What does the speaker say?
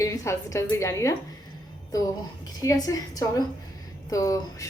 আমি সাজতে টাজতে জানি না। তো ঠিক আছে, চলো। তো।